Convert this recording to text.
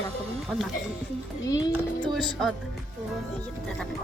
Однаково. І Туш от Ловіта.